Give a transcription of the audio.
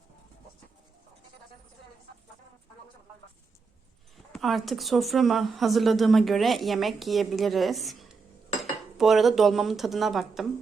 Artık soframı hazırladığıma göre yemek yiyebiliriz. Bu arada dolmamın tadına baktım.